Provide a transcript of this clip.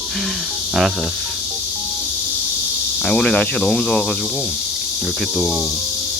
알았어, 알았어. 아니, 오늘 날씨가 너무 좋아가지고 이렇게 또.